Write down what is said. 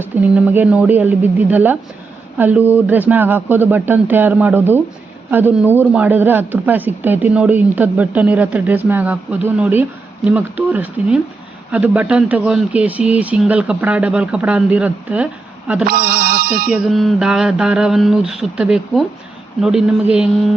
ನಿಮಗೆ ನೋಡಿ, ಅಲ್ಲಿ ಬಿದ್ದಿದ್ದಲ್ಲ, ಅಲ್ಲೂ ಡ್ರೆಸ್ ಮ್ಯಾಗ ಹಾಕೋದು ಬಟನ್ ತಯಾರು ಮಾಡೋದು. ಅದು 100 ಮಾಡಿದ್ರೆ 10 ರೂಪಾಯಿ ಸಿಗ್ತೈತಿ ನೋಡಿ. ಇಂಥದ್ದು ಬಟನ್ ಇರತ್ತೆ ಡ್ರೆಸ್ ಮ್ಯಾಗ ಹಾಕೋದು. ನೋಡಿ, ನಿಮಗೆ ತೋರಿಸ್ತೀನಿ. ಅದು ಬಟನ್ ತಗೊಂಡ್ ಕೇಸಿ ಸಿಂಗಲ್ ಕಪಡ, ಡಬಲ್ ಕಪಡ ಅಂದಿರುತ್ತೆ. ಅದ್ರಾಗ ಹಾಕೇಸಿ ಅದನ್ನು ದಾರವನ್ನು ಸುತ್ತಬೇಕು. ನೋಡಿ, ನಿಮಗೆ ಹೆಂಗೆ.